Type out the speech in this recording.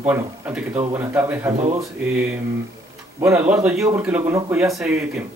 Bueno, antes que todo, buenas tardes a todos. Bueno, Eduardo llego porque lo conozco ya hace tiempo.